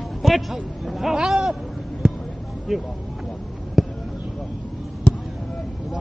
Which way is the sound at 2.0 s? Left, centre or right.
Centre.